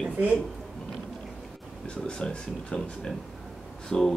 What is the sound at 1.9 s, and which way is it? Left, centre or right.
Speech, centre.